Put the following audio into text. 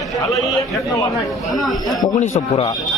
1900 પૂરા.